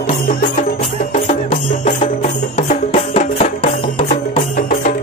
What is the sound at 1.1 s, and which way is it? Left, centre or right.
Music, left.